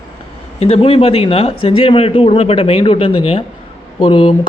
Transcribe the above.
இந்த பூமி பார்த்தீங்கன்னா செஞ்சேரிமலை டு உடுமலைப்பேட்டை மெயின் ரோட்லேருந்துங்க ஒரு